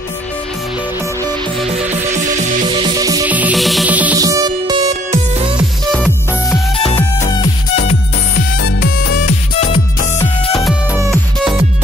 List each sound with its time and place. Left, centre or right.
2.0 s music: right
2.8 s music: centre
5.9 s music: centre
7.7 s music: left
8.4 s music: left
10.5 s music: centre